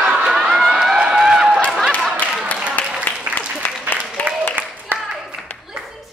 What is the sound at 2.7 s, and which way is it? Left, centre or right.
Applause, left.